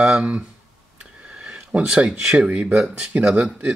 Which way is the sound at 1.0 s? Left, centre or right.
Right.